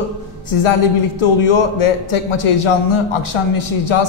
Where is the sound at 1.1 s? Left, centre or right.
Left.